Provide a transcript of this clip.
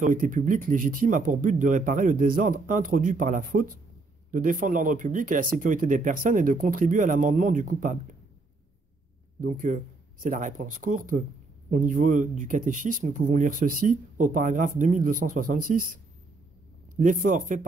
L'autorité publique légitime a pour but de réparer le désordre introduit par la faute, de défendre l'ordre public et la sécurité des personnes et de contribuer à l'amendement du coupable. Donc c'est la réponse courte. Au niveau du catéchisme, nous pouvons lire ceci au paragraphe 2266. L'effort fait par